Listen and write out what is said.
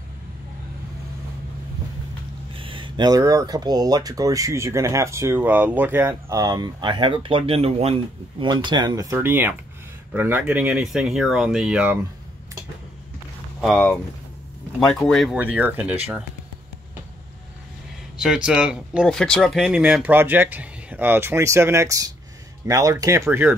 Now there are a couple of electrical issues you're going to have to look at. I have it plugged into 110, the 30 amp, but I'm not getting anything here on the microwave or the air conditioner. So it's a little fixer-up handyman project, 27X Mallard camper here.